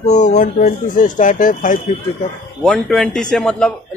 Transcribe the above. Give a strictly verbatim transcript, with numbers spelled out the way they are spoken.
को one twenty से start है, फाइव फिफ्टी तक। वन ट्वेंटी से मतलब।